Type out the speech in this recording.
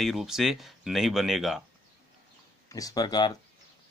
रूप से नहीं बनेगा। इस प्रकार।